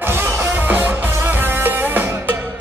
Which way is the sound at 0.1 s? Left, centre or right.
Right.